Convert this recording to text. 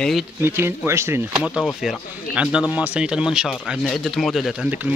عيد 220 الف متوفرة. عندنا الماس ثاني تاع المنشار، عندنا عده موديلات. عندك.